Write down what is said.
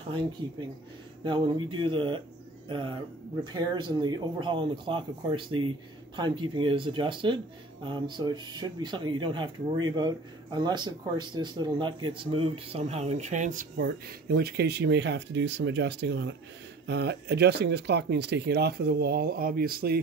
Timekeeping. Now, when we do the repairs and the overhaul on the clock, of course, the timekeeping is adjusted. So it should be something you don't have to worry about, unless, of course, this little nut gets moved somehow in transport, in which case you may have to do some adjusting on it. Adjusting this clock means taking it off of the wall, obviously.